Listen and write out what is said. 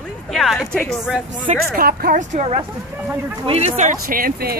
Yeah, it takes 6 cop cars to arrest 100 We need to start chanting.